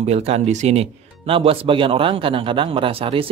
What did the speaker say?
Tampilkan di sini. Nah, buat sebagian orang kadang-kadang merasa risih.